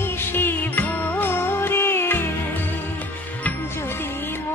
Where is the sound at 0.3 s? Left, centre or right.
Left.